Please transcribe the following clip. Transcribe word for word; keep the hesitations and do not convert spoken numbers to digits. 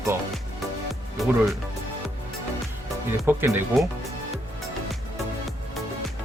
거 요거를 이제 벗겨내고.